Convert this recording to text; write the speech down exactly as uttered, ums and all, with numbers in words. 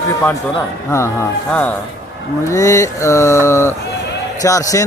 Trip आणतो ना. हां हां. हा. म्हणजे अं, चारशे.